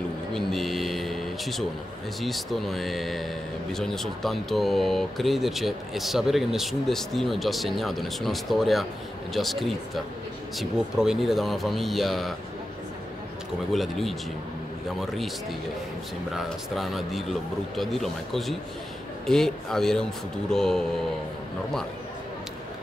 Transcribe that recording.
Lui. Quindi ci sono, esistono e bisogna soltanto crederci e sapere che nessun destino è già segnato, nessuna storia è già scritta. Si può provenire da una famiglia come quella di Luigi, di camorristi, che mi sembra strano a dirlo, brutto a dirlo, ma è così, e avere un futuro normale.